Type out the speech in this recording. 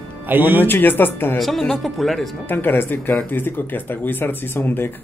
Ahí. Bueno, de hecho ya está hasta Son los más populares, ¿no? Tan característico que hasta Wizards hizo un deck.